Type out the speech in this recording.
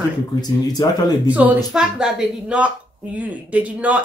Keep recruiting. It's actually a big industry. So the fact that they did not.